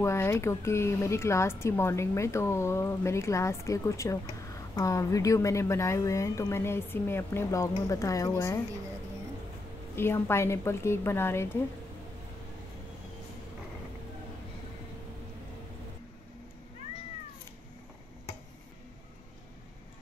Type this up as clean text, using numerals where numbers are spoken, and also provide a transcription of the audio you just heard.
हुआ है क्योंकि मेरी क्लास थी मॉर्निंग में, तो मेरी क्लास के कुछ वीडियो मैंने बनाए हुए हैं, तो मैंने इसी में अपने ब्लॉग में बताया हुआ है। ये हम पाइनएप्पल केक बना रहे थे।